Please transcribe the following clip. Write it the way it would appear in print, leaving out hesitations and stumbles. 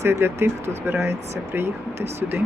Це для тих, хто збирається приїхати сюди.